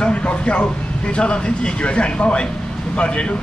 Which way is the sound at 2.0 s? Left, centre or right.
Left.